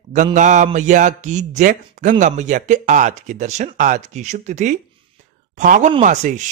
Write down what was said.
गंगा मैया की जय। गंगा मैया के आज के दर्शन, आज की शुभ तिथि फागुन मासे।